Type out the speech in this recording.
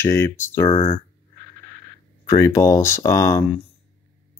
Shaped. They're great balls.